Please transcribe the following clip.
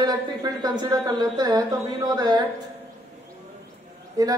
Electric field consider कर लेते हैं, तो we know that.